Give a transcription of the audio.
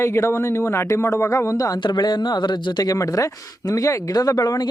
ಗಿಡವನ್ನು ನೀವು ನಾಟಿ ಮಾಡುವಾಗ ಒಂದು ಅಂತರ ಬೆಳೆಯನ್ನು ಅದರ ಜೊತೆಗೆ ಮಾಡಿದರೆ ನಿಮಗೆ ಗಿಡದ ಬೆಳವಣಿಗೆ.